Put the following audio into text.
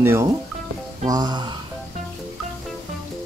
네요. 와.